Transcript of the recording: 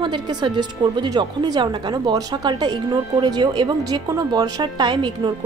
তোমাদেরকে সাজেস্ট করবো যে যখনই যাও না কেন বর্ষাকালটা ইগনোর করে যেও এবং যে কোনো বর্ষার টাইম ইগনোর।